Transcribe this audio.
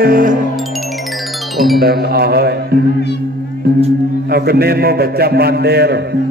អូ ដឹងអស់ហើយ ឲ្យកនានមកប្រចាំបានដេល។